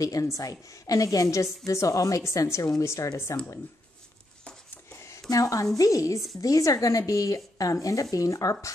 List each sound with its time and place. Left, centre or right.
0.0 s a woman's voice: left
5.3 s a woman's voice: left